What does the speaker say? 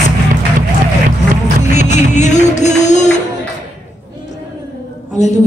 I feel good. Hallelujah.